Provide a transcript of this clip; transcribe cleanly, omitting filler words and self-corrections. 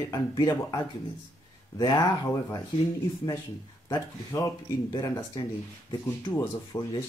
Unbeatable arguments. There are, however, hidden information that could help in better understanding the contours of fluoridation.